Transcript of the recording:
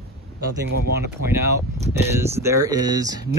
Another thing we want to point out is there is